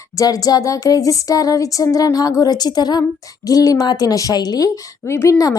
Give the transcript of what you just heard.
Judge ಆದ crazy star Ravichandran ಹಾಗೂ ರಚಿತಾ ರಾಮ್ ಗಿಲ್ಲಿ ಮಾತಿನ ಶೈಲಿ, ವಿಭಿನ್ನ.